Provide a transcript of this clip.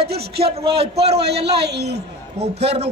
Jur skhiat wa i por wa ya lai i wow pher nong.